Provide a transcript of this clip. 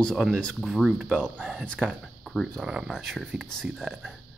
On this grooved belt, it's got grooves on it. I'm not sure if you can see that.